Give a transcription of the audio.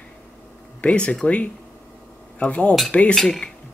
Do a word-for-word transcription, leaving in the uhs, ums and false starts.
Basically, of all basic